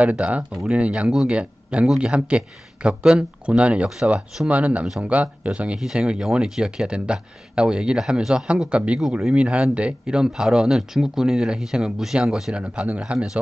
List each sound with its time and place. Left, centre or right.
0.0 s speech: centre